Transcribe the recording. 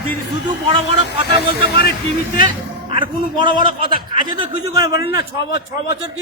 শুধু বড় বড় কথা বলতে পারে টিভিতে, আর কোনো বড় বড় কথা কাজে তো কিছু করে পারেন না। 6 বছর।